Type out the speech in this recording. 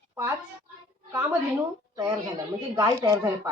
पाच कामधेनू तयार झाल्या, म्हणजे गाय तयार झाल्या.